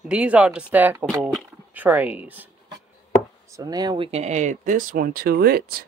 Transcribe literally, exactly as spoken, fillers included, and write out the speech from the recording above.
These are the stackable trays. So now we can add this one to it.